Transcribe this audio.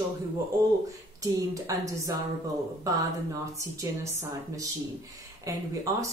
Who were all deemed undesirable by the Nazi genocide machine. And we are